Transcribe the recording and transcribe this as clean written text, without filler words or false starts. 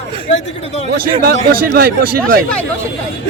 বশির ভাই, বশির ভাই, বশির ভাই।